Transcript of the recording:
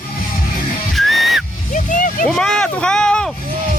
กูมา สู่เขา